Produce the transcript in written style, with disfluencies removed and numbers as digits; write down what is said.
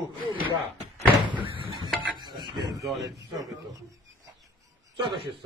Kurwa! Pierdolę, co wy to? Co to się stało?